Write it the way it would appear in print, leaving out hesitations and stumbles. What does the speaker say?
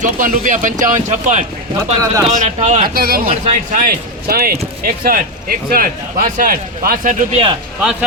54 રૂપિયા, 55, 56, 56, 57, 58, 59, 60, 60, 61, 61, 61, 65, 65 રૂપિયા, 65.